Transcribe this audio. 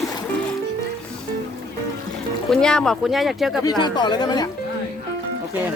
คุณย่าบอกคุณย่าอยากเที่ยวกับหลาน พี่ช่างต่อเลยได้ไหมเนี่ย โอเค